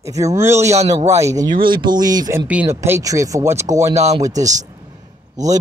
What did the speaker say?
If you're really on the right and you really believe in being a patriot for what's going on with this